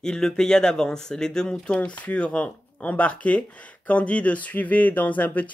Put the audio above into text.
Il le paya d'avance. Les deux moutons furent embarqués. Candide suivait dans un petit